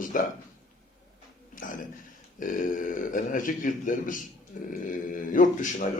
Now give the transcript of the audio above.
Yani enerji girdilerimiz yurt dışına.